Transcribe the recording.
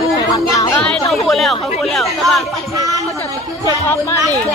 ໄອ້ເຮົາຮູ້ແລ້ວ ເຮົາຮູ້ແລ້ວ ແຕ່ວ່າເຂົາຈະ take off ມານີ້.